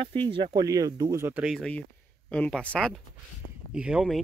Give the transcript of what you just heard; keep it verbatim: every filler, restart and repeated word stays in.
Já fiz, já colhi duas ou três aí ano passado. E realmente.